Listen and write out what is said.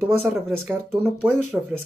Tú vas a refrescar, tú no puedes refrescar.